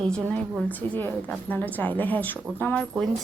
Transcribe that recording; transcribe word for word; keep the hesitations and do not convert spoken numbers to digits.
এই জন্যই বলছি যে আপনারা চাইলে, হ্যাঁ, ওটা আমার কোইন্সিডেন্স।